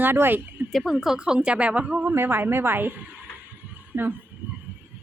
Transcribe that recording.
้อด้วยเจ๊พึ่งก็คงจะแบบว่าโอ้ไม่ไหวไม่ไหว เนาะ